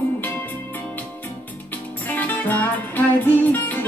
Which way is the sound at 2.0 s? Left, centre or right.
Left.